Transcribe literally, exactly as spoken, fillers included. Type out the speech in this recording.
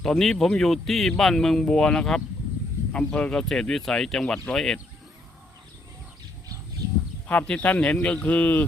ตอนนี้ผมอยู่ที่บ้านเมืองบัวนะครับ อำเภอเกษตรวิสัยจังหวัดร้อยเอ็ด ภาพที่ท่านเห็นก็คือ